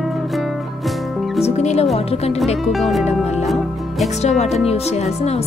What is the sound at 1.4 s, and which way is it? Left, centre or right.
Music, left.